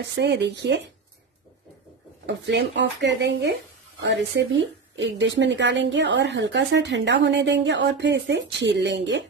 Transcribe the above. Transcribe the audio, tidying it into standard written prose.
से देखिए, अब फ्लेम ऑफ कर देंगे और इसे भी एक डिश में निकालेंगे और हल्का सा ठंडा होने देंगे और फिर इसे छील लेंगे।